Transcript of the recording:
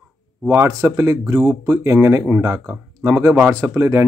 വാട്സപ്പിൽ ഗ്രൂപ്പ് എങ്ങനെ ഉണ്ടാക്കാം? നമുക്ക് വാട്സപ്പിൽ